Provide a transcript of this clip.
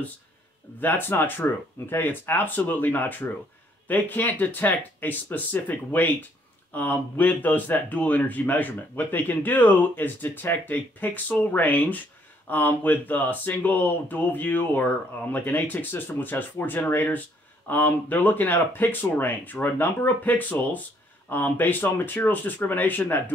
That's not true, okay? It's absolutely not true. They can't detect a specific weight with that dual energy measurement. What they can do is detect a pixel range with a single dual view or like an ATIX system, which has four generators. They're looking at a pixel range or a number of pixels based on materials discrimination, that